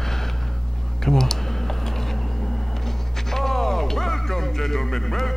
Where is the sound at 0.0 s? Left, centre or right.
Centre.